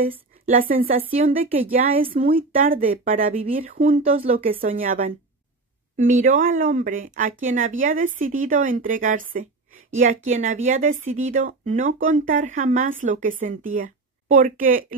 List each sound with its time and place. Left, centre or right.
0.6 s speech: right
1.1 s speech: right
1.6 s speech: right
2.0 s speech: right
2.5 s speech: right
4.5 s speech: right